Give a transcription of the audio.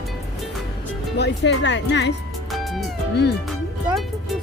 What it tastes like? Nice.